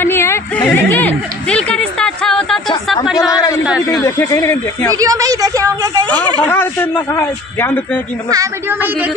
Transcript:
नहीं है। देखिए, दिल का रिश्ता अच्छा होता तो सब परिवार होता है। कहीं देखे, कहीं ना कहीं देखे, वीडियो में ही देखे होंगे कहीं। हाँ, भगा देते हैं ना, कहाँ ध्यान देते हैं कि मतलब। हाँ, वीडियो में ही।